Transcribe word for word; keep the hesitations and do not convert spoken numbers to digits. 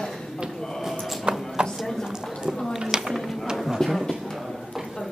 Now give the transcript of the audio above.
Okay.